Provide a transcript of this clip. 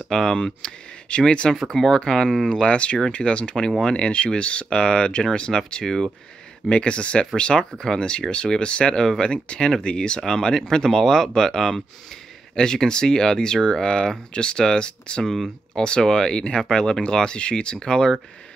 She made some for Kumoricon last year in 2021, and she was generous enough to make us a set for SakuraCon this year. So we have a set of, I think, 10 of these. I didn't print them all out, but as you can see, these are just some also 8.5 by 11 glossy sheets in color.